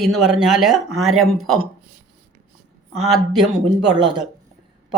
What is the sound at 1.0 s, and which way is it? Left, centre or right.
Speech, right.